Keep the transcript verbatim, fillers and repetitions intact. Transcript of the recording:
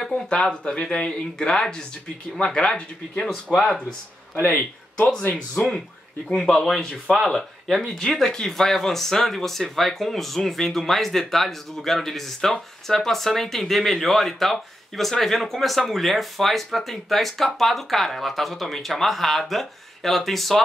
É contado, tá vendo? É em grades de pequ... uma grade de pequenos quadros, olha aí, todos em zoom e com balões de fala, e à medida que vai avançando e você vai com o zoom vendo mais detalhes do lugar onde eles estão, você vai passando a entender melhor e tal, e você vai vendo como essa mulher faz pra tentar escapar do cara. Ela tá totalmente amarrada, ela tem só